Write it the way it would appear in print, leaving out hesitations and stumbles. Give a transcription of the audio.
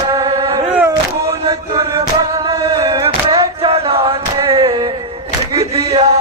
फूल तुरबत पे चढ़ाने लिख दिया।